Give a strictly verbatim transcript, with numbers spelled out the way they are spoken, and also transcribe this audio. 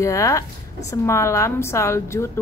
Semalam salju.